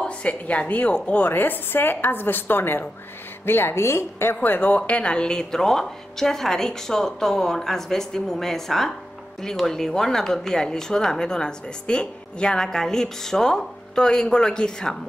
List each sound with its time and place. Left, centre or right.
0.0 s a woman's voice: left
4.4 s speech: left; by 15.0 s centre